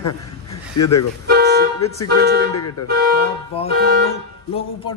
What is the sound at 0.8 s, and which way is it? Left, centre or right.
Speech, left.